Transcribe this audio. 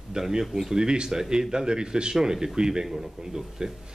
Dal mio punto di vista e dalle riflessioni che qui vengono condotte,